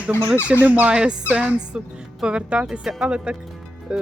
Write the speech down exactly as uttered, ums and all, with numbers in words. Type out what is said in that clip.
Думала, що немає сенсу повертатися, але так.